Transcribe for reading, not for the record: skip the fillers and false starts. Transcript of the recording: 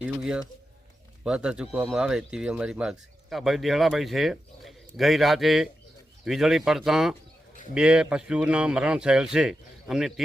યોગ્ય વળતર ચૂકવવામાં આવે તેવી અમારી માગ છે. ભાઈ દેહળાભાઈ છે. ગઈ રાતે વીજળી પડતા બે પશુના મરણ થયેલ છે. અમને.